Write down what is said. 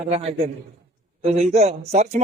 ಹಾಕ್ತೇನೆ. ಇದು ಸರ್ಚ್.